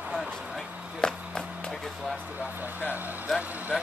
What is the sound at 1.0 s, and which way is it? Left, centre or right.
Speech, centre.